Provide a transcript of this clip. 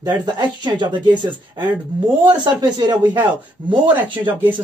That is the exchange of the gases, and more surface area we have, more exchange of gases.